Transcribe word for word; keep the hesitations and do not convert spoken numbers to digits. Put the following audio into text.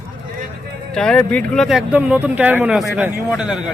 টায়ারের বিটগুলো তো একদম নতুন টায়ার মনে হচ্ছে ভাই। নিউ মডেলের গাড়ি।